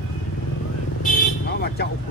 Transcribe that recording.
Nó mà chậu.